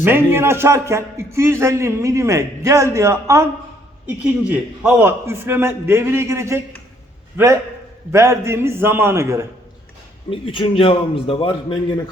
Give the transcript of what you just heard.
Mengen açarken 250 milime geldiği an ikinci hava üfleme devreye girecek ve verdiğimiz zamana göre. Üçüncü havamız da var. Mengene.